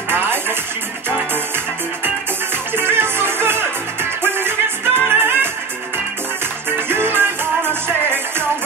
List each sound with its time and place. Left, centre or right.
0.1 s music: right
2.7 s music: right
6.9 s music: right